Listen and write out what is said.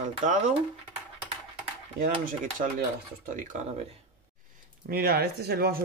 Saltado. Y ahora no sé qué echarle a las tostadicas, a ver. Mirad, este es el vaso.